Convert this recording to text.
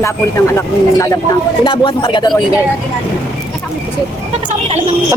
Napunit ng anak ng nadam ng pinabuhat ng kargador Oliver. Kasama ko. Kasama alam ng.